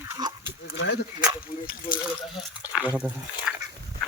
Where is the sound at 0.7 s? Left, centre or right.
Left.